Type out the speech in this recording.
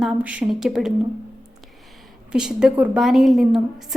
നാം ക്ഷണിക്കപ്പെടുന്നു. വിശുദ്ധ കുർബാനയിൽ നിന്നും.